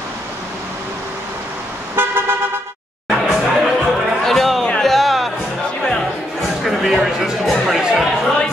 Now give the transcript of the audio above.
I know, yeah. She will. It's going to be irresistible pretty soon.